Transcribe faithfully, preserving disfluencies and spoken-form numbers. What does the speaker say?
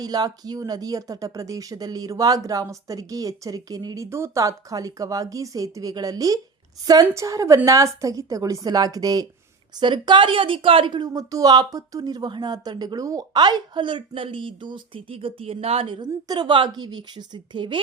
ಇಲಾಖೆಯು ನದಿಯ ತಟ ಪ್ರದೇಶದಲ್ಲಿ ಇರುವ ಗ್ರಾಮಸ್ಥರಿಗೆ ಎಚ್ಚರಿಕೆ ನೀಡಿದ್ದು, ತಾತ್ಕಾಲಿಕವಾಗಿ ಸೇತುವೆಗಳಲ್ಲಿ ಸಂಚಾರವನ್ನ ಸ್ಥಗಿತಗೊಳಿಸಲಾಗಿದೆ. ಸರ್ಕಾರಿ ಅಧಿಕಾರಿಗಳು ಮತ್ತು ಆಪತ್ತು ನಿರ್ವಹಣಾ ತಂಡಗಳು ಹೈ ಅಲರ್ಟ್ನಲ್ಲಿ ಇದ್ದು, ಸ್ಥಿತಿಗತಿಯನ್ನ ನಿರಂತರವಾಗಿ ವೀಕ್ಷಿಸುತ್ತಿದ್ದೇವೆ.